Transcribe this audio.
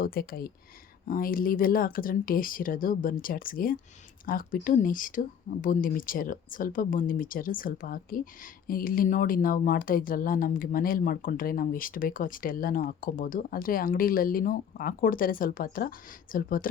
ಸೌತೆಕಾಯಿ ಇಲ್ಲಿ ಇವೆಲ್ಲ ಹಾಕಿದ್ರೆ ಟೇಸ್ಟ್ ಇರೋದು ಬನ್ ಚಾಟ್ಸ್ಗೆ. ಹಾಕ್ಬಿಟ್ಟು ನೆಕ್ಸ್ಟು ಬೂಂದಿ ಮಿಕ್ಚರು, ಸ್ವಲ್ಪ ಬೂಂದಿ ಮಿಕ್ಚರು ಸ್ವಲ್ಪ ಹಾಕಿ. ಇಲ್ಲಿ ನೋಡಿ ನಾವು ಮಾಡ್ತಾಯಿದ್ರಲ್ಲ, ನಮಗೆ ಮನೇಲಿ ಮಾಡಿಕೊಂಡ್ರೆ ನಮ್ಗೆ ಎಷ್ಟು ಬೇಕೋ ಅಷ್ಟೆಲ್ಲನೂ ಹಾಕ್ಕೊಬೋದು. ಆದರೆ ಅಂಗಡಿಗಳಲ್ಲಿನೂ ಹಾಕ್ಕೊಡ್ತಾರೆ ಸ್ವಲ್ಪ ಹತ್ರ ಸ್ವಲ್ಪ ಹತ್ರ.